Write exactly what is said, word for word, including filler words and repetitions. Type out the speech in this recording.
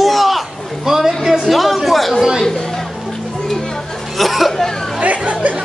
このネックレスにご注目ください。